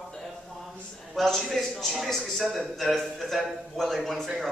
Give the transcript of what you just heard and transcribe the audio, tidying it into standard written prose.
The F-bombs. And Well, she basically said that if that boy laid one finger on